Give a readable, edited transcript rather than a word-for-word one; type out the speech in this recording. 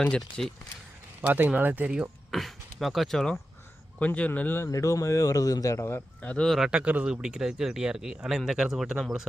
குறைஞ்சிருச்சு. பார்த்தீங்கனாலே தெரியும், மக்காச்சோளம் கொஞ்சம் நல்லா நெடுவமாகவே வருது இந்த தடவை. அதுவும் ரெட்டக்கருது பிடிக்கிறதுக்கு ரெடியாக இருக்குது. ஆனால் இந்த கருத்து மட்டும்தான் முழுசாக.